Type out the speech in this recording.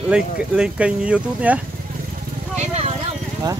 Lên kênh YouTube nhé. Em ở đâu? Hả?